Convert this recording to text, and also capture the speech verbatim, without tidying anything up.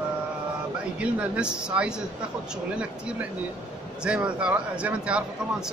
بقى يجي لنا ناس عايزه تاخد شغلنا كتير، لأن زي ما زي ما انت عارفه طبعا.